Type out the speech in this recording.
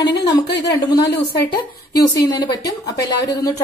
ആണെങ്കിൽ നമുക്ക് ഇത് 2-3-4 ദിവസമായിട്ട് യൂസ് ചെയ്യുന്നതിന് പറ്റും. അപ്പൊ എല്ലാവരും ഇതൊന്ന്